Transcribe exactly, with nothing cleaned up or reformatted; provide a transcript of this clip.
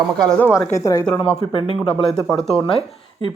జమ కాలేదో వారికైతే రైతు రుణమాఫీ పెండింగ్ డబ్బులు అయితే పడుతూ ఉన్నాయి. ఈ.